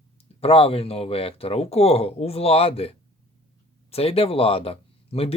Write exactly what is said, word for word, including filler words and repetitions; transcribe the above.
Правильного вектора. У кого? У влади. Це йде влада. Ми.